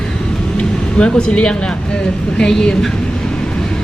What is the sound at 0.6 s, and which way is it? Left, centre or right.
Speech, left.